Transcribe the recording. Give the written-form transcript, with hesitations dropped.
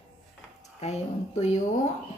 Tsaka yung tuyo.